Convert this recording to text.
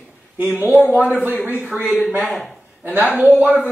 He more wonderfully recreated man. And that more wonderfully